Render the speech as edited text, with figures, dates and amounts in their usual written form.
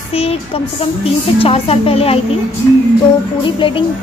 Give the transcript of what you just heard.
से कम से कम 3 से 4 साल पहले आई थी, तो पूरी प्लेटिंग।